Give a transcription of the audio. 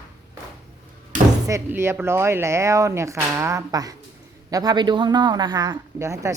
เสร็จเรียบร้อยแล้วเนี่ยค่ะไป เดี๋ยวพาไปดูข้างนอกนะคะ เดี๋ยวให้ตา